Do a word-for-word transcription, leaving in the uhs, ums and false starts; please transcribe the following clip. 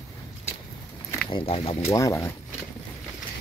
Thấy người ta đông quá bạn ơi.